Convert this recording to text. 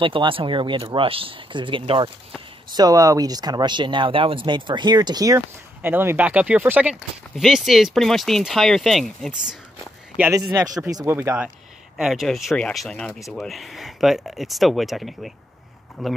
Like the last time we were here, we had to rush because it was getting dark. So we just kind of rushed it. Now that one's made for here to here. And let me back up here for a second. This is pretty much the entire thing. This is an extra piece of wood we got. A tree, actually, not a piece of wood. But it's still wood, technically. Aluminum.